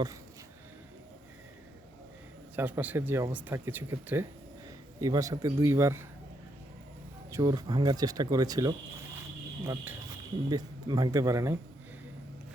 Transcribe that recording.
চারপাশের যে অবস্থা, কিছু ক্ষেত্রে এবার সাথে দুইবার চোর ভাঙার চেষ্টা করেছিল, বাট ভাঙতে পারে নাই।